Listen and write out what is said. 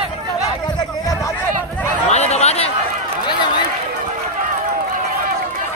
दबा दे, दबा दे।